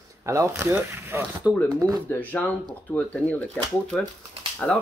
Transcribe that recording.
Alors que, aussitôt le move de jambe pour toi tenir le capot, toi. Alors